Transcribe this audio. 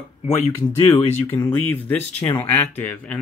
What you can do is you can leave this channel active and